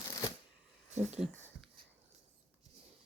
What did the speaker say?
여기.